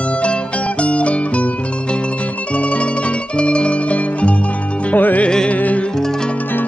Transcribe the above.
Oi.